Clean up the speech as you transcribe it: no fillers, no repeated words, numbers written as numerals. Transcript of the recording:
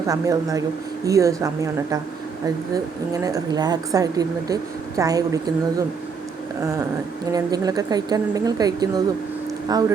സമയം എന്നറിയോ? ഈ ഒരു സമയമാണ് കേട്ടോ. അത് ഇങ്ങനെ റിലാക്സ് ആയിട്ടിരുന്നിട്ട് ചായ കുടിക്കുന്നതും ഇങ്ങനെ എന്തെങ്കിലുമൊക്കെ കഴിക്കാനുണ്ടെങ്കിൽ കഴിക്കുന്നതും ആ ഒരു.